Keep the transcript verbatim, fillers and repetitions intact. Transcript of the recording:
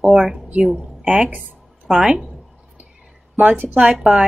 or U X prime multiplied by.